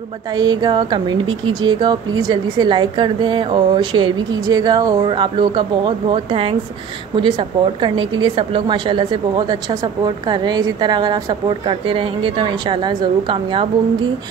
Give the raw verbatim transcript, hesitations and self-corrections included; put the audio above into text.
बताइएगा, कमेंट भी कीजिएगा और प्लीज़ जल्दी से लाइक कर दें और शेयर भी कीजिएगा। और आप लोगों का बहुत बहुत thanks मुझे सपोर्ट करने के लिए। सब लोग माशाल्लाह से बहुत अच्छा सपोर्ट कर रहे हैं। इसी तरह अगर आप सपोर्ट करते रहेंगे तो मैं इंशाल्लाह ज़रूर कामयाब होंगी।